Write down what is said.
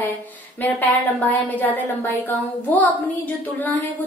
है, मेरा पैर लंबा है, मैं ज्यादा लंबाई का हूँ। वो अपनी जो तुलना है वो।